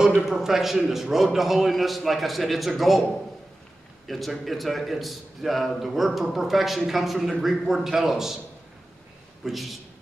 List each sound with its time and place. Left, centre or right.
0.2 s a man's voice: centre
4.1 s a man's voice: centre
9.4 s a man's voice: centre